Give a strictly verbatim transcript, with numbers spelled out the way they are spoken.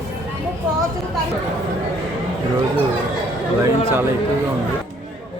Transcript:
ఈరోజు లైన్ చాలా ఎక్కువగా ఉంది.